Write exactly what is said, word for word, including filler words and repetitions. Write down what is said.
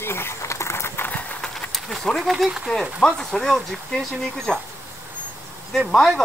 でそれができて、まずそれを実験しに行くじゃん。で前が。